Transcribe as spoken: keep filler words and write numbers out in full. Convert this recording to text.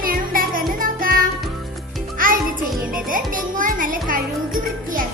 ഉണ്ടാക്കുന്നത് നോക്കാം. ആദ്യം ചെയ്യേണ്ടത് തെങ്ങോല നല്ല കഴുകി വൃത്തിയാക്കുക.